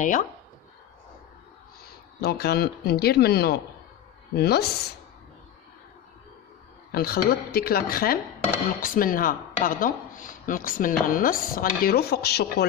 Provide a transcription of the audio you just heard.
Donc غندير منه النص، نخلط ديك la crème، نقص منها، pardon، نقص منها النص، غنديرو فوق الشوكولا.